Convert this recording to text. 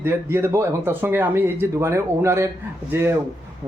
দিয়ে দেবো। এবং তার সঙ্গে আমি এই যে দোকানের ওনারের যে